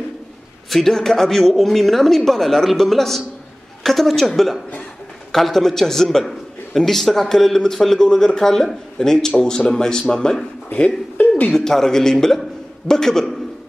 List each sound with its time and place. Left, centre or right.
0.7 s a woman's voice: centre
10.7 s speech: left
11.5 s a man's voice: centre